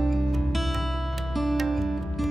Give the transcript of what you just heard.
(no speech)